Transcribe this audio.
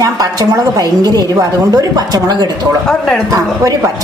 ഞാൻ പച്ചമുളക് ഭയങ്കര എരിവ്, അതുകൊണ്ട് ഒരു പച്ചമുളക് എടുത്തോളൂ. ഒരെണ്ണം എടുത്തോളൂ. ഒരു പച്ച.